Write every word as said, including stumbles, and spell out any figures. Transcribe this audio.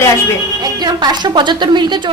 আসবে। এক গ্রাম পাঁচশো পঁচাত্তর মিলিতে।